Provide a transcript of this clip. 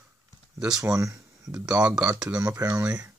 This one, the dog got to them apparently.